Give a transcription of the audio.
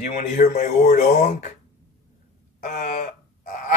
Do you want to hear my horde honk?